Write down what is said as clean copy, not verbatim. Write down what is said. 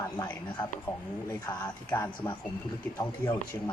าสใหม่นะครับของเลขาธิการสมาคมธุรกิจท่องเที่ยวเชียงใหม่